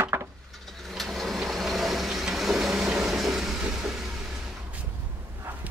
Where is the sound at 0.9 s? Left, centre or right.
Centre.